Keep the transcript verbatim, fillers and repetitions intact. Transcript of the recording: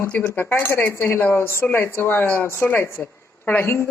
होती बरं का. काय करायचं, ह्याला सोलायचं, वा सोलायचं, थोडा हिंग.